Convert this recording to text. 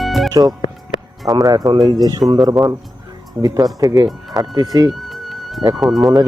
দর্শক, আমরা এখন এই যে সুন্দরবন ভিতর থেকে হাঁটতেছি। এখন মনের।